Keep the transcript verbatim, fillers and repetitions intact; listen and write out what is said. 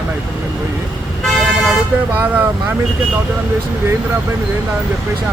ఇప్పుడు మేము పోయి ఏమన్నా అడిగితే బాగా మా మీదకే దౌర్జన్యం చేసి, నువ్వు ఏందిరా అబ్బాయి, నువ్వు ఏందా అని చెప్పేసి.